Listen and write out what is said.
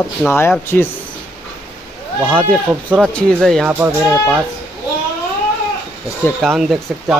नायाब चीज़, बहुत ही खूबसूरत चीज़ है यहाँ पर मेरे पास। इसके कान देख सकते हैं।